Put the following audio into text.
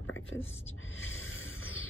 Breakfast.